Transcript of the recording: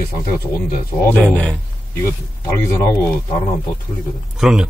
상태가 좋은데 좋아도 네네. 이거 달기 전하고 다른 하면 또 틀리거든. 그럼요.